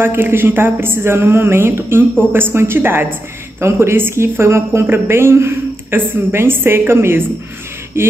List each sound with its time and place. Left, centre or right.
0.0 s a woman's voice: right